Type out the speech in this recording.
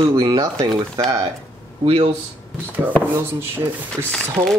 Absolutely nothing with that. Wheels. It's got wheels and shit. There's so